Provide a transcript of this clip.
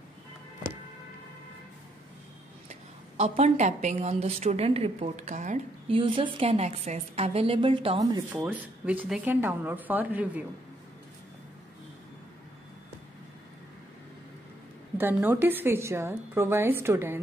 Upon tapping on the student report card, users can access available term reports which they can download for review. The notice feature provides students